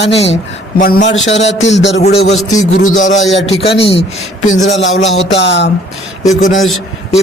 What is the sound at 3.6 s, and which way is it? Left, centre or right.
A man's voice, left.